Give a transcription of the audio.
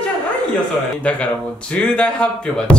じゃないよそれ。だからもう重大発表は。